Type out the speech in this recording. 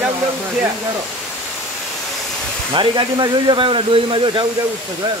જવું જવું છે. મારી ગાડીમાં જોઈ લો ભાઈ, ઓલા ડોહીમાં જો જવું જવું જ છે.